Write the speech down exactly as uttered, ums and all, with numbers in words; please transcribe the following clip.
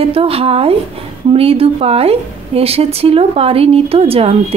তো হায় মৃদু পায় এসেছিল পারিনি তো জানতে।